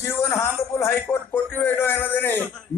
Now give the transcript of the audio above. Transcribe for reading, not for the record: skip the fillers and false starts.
జీవోను honourable high court కొట్టివేయడం అయినదని.